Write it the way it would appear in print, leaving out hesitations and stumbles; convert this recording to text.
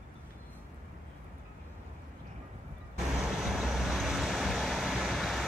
(no speech)